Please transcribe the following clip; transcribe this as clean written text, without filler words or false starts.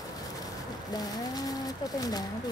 Đá, cho thêm đá.